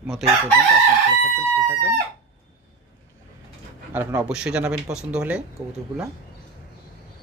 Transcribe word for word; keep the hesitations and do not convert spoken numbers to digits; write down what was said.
মতো এই পর্যন্ত। আপনারা ভালো থাকবেন, সুস্থ থাকবেন। আর আপনারা অবশ্যই জানাবেন পছন্দ হলে কবুতরগুলা।